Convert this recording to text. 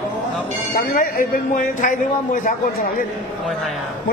ครับ จำได้ไหมไอ้เป็นมวยไทยหรือว่ามวยสากลสมัครเล่น มวยไทยครับ